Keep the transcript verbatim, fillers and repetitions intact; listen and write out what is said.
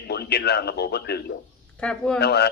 บนเจ็ดล่างก็บอกบ่ถึงหรอก ค่ะปู่ แต่ว่า